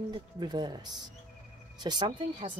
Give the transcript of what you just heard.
the reverse. So something hasn't.